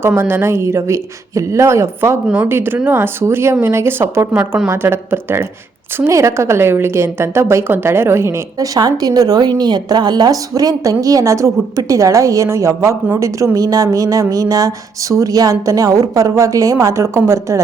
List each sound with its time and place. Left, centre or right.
0.2 s a woman's voice: right
2.2 s a woman's voice: centre
2.5 s a woman's voice: right
4.3 s a woman's voice: centre
4.7 s a woman's voice: right